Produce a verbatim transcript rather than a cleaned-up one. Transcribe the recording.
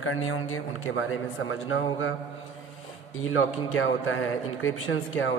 करने होंगे, उनके बारे में समझना होगा। ई लॉकिंग क्या होता है, इंक्रिप्शंस क्या।